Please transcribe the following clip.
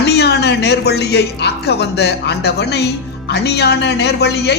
அணியான நேர்வழியை ஆக்க வந்த ஆண்டவனை அணியான நேர்வழியை.